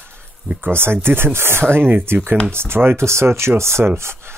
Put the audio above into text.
Because I didn't find it. You can try to search yourself.